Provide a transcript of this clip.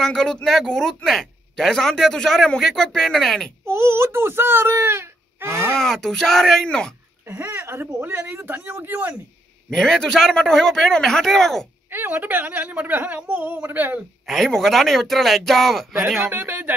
අංකලුත් නෑ, ගුරුත් නෑ. ජයසාන්තය තුෂාරය මොකෙක්වත් පේන්නේ නෑනේ. ඕ තුෂාරේ. ආ තුෂාරයා ඉන්නවා. ඈ අර බෝලේ නේද තනියම කියවන්නේ. මේ තුෂාර මට ඔහෙව පේනවා, මෙහාට එනවකෝ. ඒ මට බෑ අනේ අනේ මට බෑ අම්මෝ මට බෑ. ඇයි මොකද අනේ ඔච්චර ලැජ්ජාව? අනේ බෑ බෑ.